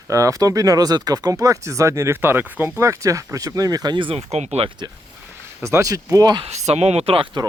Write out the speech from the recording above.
Автомобільна розетка в комплекті, задній ліхтарик в комплекті, причіпний механізм в комплекті. Значить, по самому трактору.